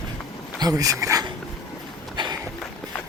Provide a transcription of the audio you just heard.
가고 있습니다.